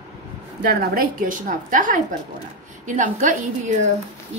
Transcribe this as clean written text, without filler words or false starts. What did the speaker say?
ഇതാണ് നമ്മുടെ equation of the hyperbola. ഇനി നമുക്ക് ഈ